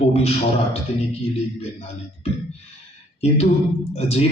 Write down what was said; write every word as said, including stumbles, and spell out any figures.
কবি সরাট, তিনি কি লিখবেন না লিখবেন, কিন্তু যে।